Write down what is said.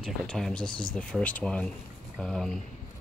Different times. This is the first one.